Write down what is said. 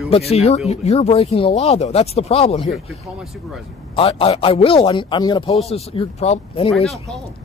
But see, you're breaking the law, though. That's the problem here. Okay, call my supervisor. I will. I'm going to post this. Your problem, anyways. Right now, call him.